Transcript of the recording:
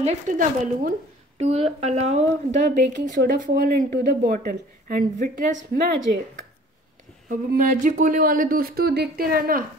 Lift the balloon to allow the baking soda fall into the bottle and witness magic. अब magic होने वाले दोस्तों, देखते रहना।